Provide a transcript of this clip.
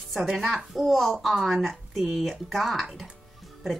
So they're not all on the guide, but it